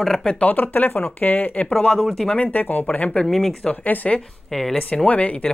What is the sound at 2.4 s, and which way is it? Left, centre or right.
Speech, left.